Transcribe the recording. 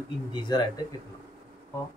Integer ആയിട്ട് കിട്ടണം. അപ്പോൾ